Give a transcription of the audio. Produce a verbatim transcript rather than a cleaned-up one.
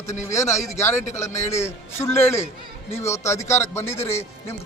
ನೀವೇನು ಐದು ಗ್ಯಾರಂಟಿಗಳನ್ನು ಹೇಳಿ, ಸುಳ್ಳು ಹೇಳಿ ನೀವು ಇವತ್ತು ಅಧಿಕಾರಕ್ಕೆ ಬಂದಿದ್ದೀರಿ. ನಿಮ್ಗೆ.